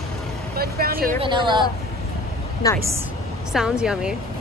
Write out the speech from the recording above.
Fudge brownie and vanilla. Nice. Sounds yummy.